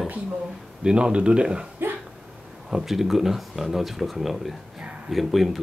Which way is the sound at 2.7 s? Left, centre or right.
Centre.